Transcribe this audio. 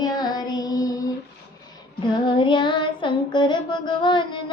રે. ધર્યા શંકર ભગવાન.